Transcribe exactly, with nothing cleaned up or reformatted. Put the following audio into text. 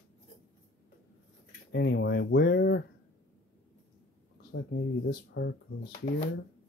Anyway, where, looks like maybe this part goes here.